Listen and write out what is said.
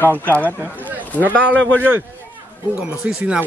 Kong cha ga te. Nga ta le pho je. Kung ka ma si si na.